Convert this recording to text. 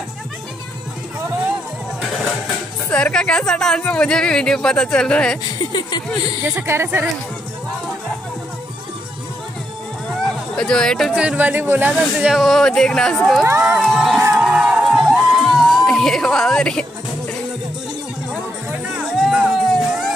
Sir का कैसा dance है मुझे भी वीडियो पता चल रहा है। जैसा कह रहे सर। तो जो एटीट्यूड वाली बोला था तुझे वो देखना उसको। ये बाप रे।